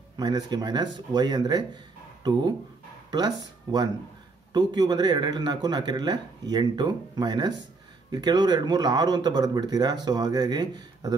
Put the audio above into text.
ಮೈನಸ್ಗೆ minus, Y ಅಂದರೆ 2 plus 1, 2 cube ಅಂದರೆ 2 2 4, 4 2 8, minus, ಇಲ್ಲಿ ಕೆಲವರು 2 3 6 ಅಂತ ಬರೆದು ಬಿಡ್ತೀರಾ. ಸೊ ಹಾಗಾಗಿ ಅದು.